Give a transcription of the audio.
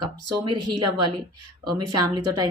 So మీరు heal అవ్వాలి, మీ ఫ్యామిలీతో టైం.